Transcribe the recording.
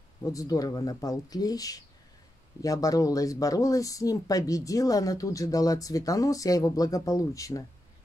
Вот здорово напал клещ. Я боролась, боролась с ним, победила. Она тут же дала цветонос, я его благополучно.